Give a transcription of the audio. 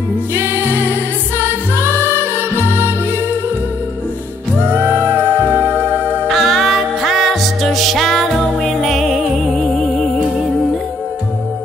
Yes, I thought about you. I passed a shadowy lane.